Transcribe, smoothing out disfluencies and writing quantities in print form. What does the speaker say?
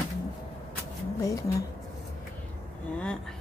Không biết nữa. Đó.